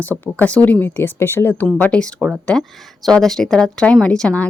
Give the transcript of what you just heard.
ಸೊಪ್ಪು, ಕಸೂರಿ ಮೇಥಿ ಎಸ್ಪೆಷಲಿ, ಅದು ತುಂಬ ಟೇಸ್ಟ್ ಕೊಡುತ್ತೆ. ಸೊ ಆದಷ್ಟು ಈ ಥರ ಟ್ರೈ ಮಾಡಿ, ಚೆನ್ನಾಗಿ.